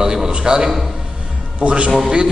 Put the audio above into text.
Παραδείγματος χάρη, που χρησιμοποιείται.